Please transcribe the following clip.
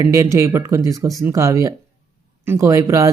రండి అని చేయి పట్టుకొని తీసుకొస్తుంది కావ్య. ఇంకోవైపు రాజు.